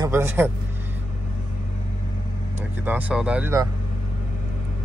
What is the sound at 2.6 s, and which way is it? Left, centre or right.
Speech, centre.